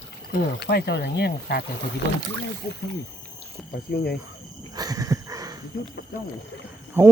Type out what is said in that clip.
เออไฟเจ้าอย่างเงี้ยงสาดแต่คนที่เบิ่ง ปลาซิวไง เอา